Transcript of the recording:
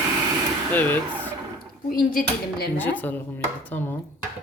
Evet. Bu ince dilimleme. İnce tarafı mıydı? Tamam.